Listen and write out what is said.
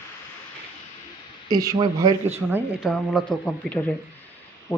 এই সময় ভয়ের কিছু নাই, এটা মূলত কম্পিউটারে।